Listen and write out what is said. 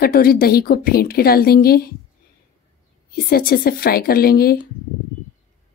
कटोरी दही को फेंट के डाल देंगे। इसे अच्छे से फ्राई कर लेंगे।